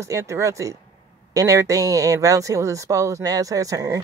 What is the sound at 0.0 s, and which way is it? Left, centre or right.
Speech, right.